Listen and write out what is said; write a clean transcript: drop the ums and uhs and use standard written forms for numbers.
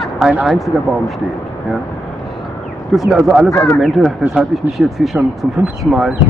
Ein einziger Baum steht. Ja. Das sind also alles Argumente, weshalb ich mich jetzt hier schon zum 15. Mal